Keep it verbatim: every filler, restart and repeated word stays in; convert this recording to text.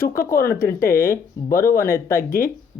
చుక్కకూరను తింటే బరువు అనేది తగ్గి.